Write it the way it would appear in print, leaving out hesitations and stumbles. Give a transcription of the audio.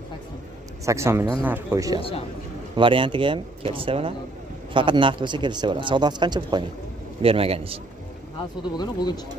80 million narx qo'yishyapti. Variantiga ham kelishsa bo'ladi. Faqat naqd bo'lsa kelishsa bo'ladi. Savdosi qancha bo'lib qolgan? Bermaganingiz. Hali savdo bo'lgani bugun chiqdi.